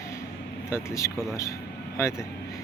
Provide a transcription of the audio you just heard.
Tatlışkolar. Haydi.